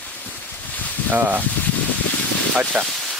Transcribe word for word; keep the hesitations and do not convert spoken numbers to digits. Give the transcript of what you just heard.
હા, અચ્છા.